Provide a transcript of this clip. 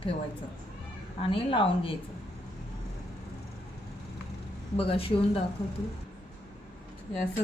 ठेवायचं आणि लावून घ्यायचं. बघा, शिवून दाखवते. हे असं.